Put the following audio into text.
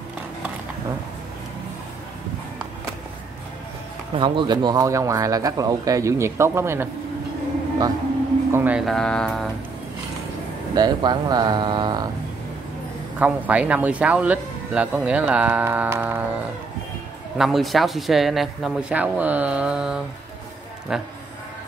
Đó. Nó không có gịnh mồ hôi ra ngoài là rất là ok, giữ nhiệt tốt lắm em nè. Rồi con này là để khoảng là 0,56 lít, là có nghĩa là 56 cc anh em, 56 nè.